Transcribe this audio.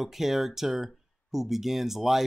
Character who begins life.